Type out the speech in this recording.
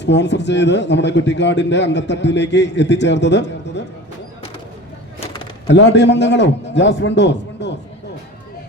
Sponsor ചെയ്ത് നമ്മുടെ കുറ്റിക്കാടിന്റെ അങ്കത്തട്ടിലേക്ക് എത്തിച്ചേർത്തത്. എല്ലാ ടീം അംഗങ്ങളും ജാസ് വണ്ടൂർ.